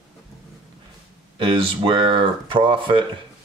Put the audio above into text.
is where profit